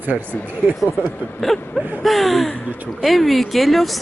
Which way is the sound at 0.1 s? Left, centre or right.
Centre.